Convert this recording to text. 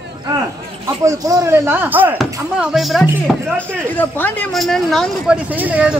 அப்போது புலவர்கள் எல்லாம் அம்மா அவை பிராட்டி, இதோ பாண்டிய மன்னன் 4 கோடி செயல்.